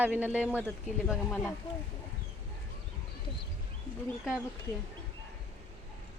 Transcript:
सावीनं लय मदत केली बघा मला. बुंगी काय बघते?